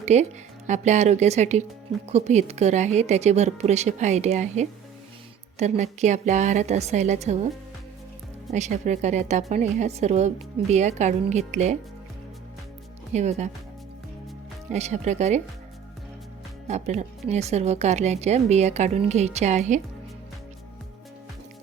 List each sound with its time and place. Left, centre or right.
0.0 s speech: right
8.4 s speech: right
13.1 s speech: right
14.7 s speech: right
16.6 s speech: right